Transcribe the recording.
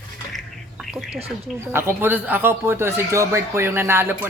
Ako to si Jobert. Ako po to, si Jobert po yung nanalo po.